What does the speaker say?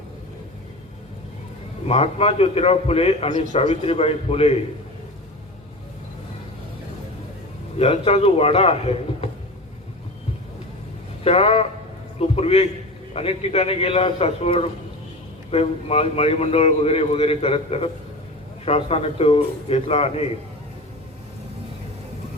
महात्मा ज्योतिराव फुले आणि सावित्रीबाई फुले यांचा जो वाडा आहे, तो पूर्वी अनेक ठिकाणी गेला, सासवड, काही माळीमंडळ वगैरे वगैरे करत करत शासनाने तो घेतला आणि.